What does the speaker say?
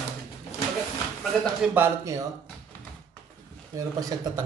Maganda kasi yung balot niya, oh. Meron pa siyang tatang.